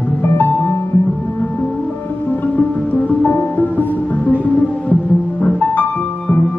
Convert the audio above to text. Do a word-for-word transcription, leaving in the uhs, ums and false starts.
(no speech)